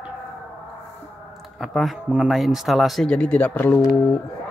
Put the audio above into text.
Mengenai instalasi, jadi tidak perlu.